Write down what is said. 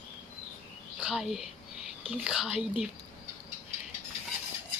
ไข่ กินไข่ดิบ